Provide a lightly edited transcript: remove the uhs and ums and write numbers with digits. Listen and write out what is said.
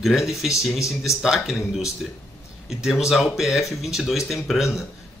Grande eficiência em destaque na indústria. E temos a UPF 22 Temprana,